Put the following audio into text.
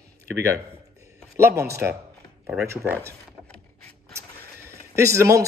Here we go. Love Monster by Rachel Bright. This is a monster.